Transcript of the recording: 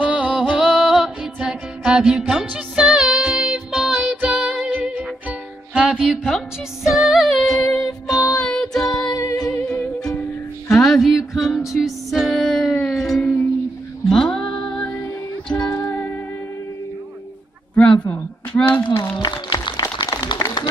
Have you come to save my day? Have you come to save my day? Have you come to save my day? Bravo, bravo.